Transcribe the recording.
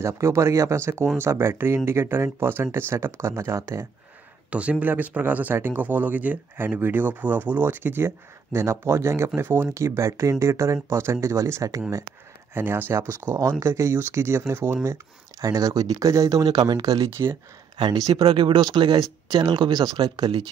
आपके ऊपर कि आप यहाँ से कौन सा battery indicator and percentage setup करना चाहते हैं। तो सिंपली आप इस प्रकार से सेटिंग को फॉलो कीजिए एंड वीडियो को पूरा फुल वॉच कीजिए। Then आप पहुंच जाएंगे अपने फ़ोन की battery indicator and percentage वाली सेटिंग में एंड यहाँ से आप उसको ऑन करके यूज़ कीजिए अपने फ़ोन में। एंड अगर कोई दिक्कत आए तो मुझे कमेंट कर लीजिए एंड इसी प्रकार के वीडियोस के लिए इस चैनल को भी सब्सक्राइब कर लीजिए।